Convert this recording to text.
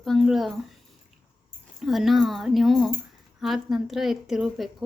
ಪಂಗ್ಳನ್ನ ನೀವು ಹಾಕಿದ ನಂತರ ಇದು ತಿರುಗಬೇಕು.